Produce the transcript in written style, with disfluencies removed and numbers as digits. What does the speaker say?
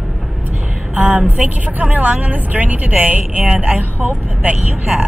Thank you for coming along on this journey today, and I hope that you have.